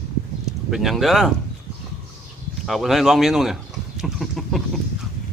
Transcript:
เป็นหยังเด้อ เอาไปให้ลองเมนูเนี่ย